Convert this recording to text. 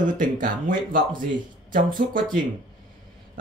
Tình cảm nguyện vọng gì trong suốt quá trình.